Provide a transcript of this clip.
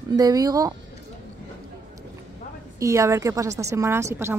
De Vigo. Y a ver qué pasa esta semana, si pasamos.